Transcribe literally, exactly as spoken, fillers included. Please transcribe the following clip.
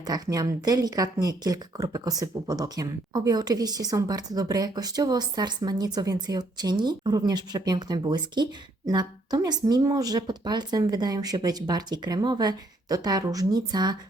Miałam delikatnie kilka kropek osypu pod okiem. Obie oczywiście są bardzo dobre jakościowo, Stars ma nieco więcej odcieni, również przepiękne błyski. Natomiast mimo że pod palcem wydają się być bardziej kremowe, to ta różnica